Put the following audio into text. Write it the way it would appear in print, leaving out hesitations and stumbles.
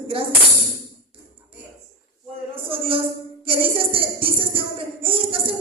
Gracias. Poderoso Dios, que dice este hombre, hey, ¿estás seguro?